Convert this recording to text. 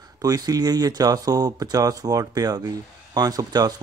तो इसीलिए ये 450 वाट पे आ गई, 550।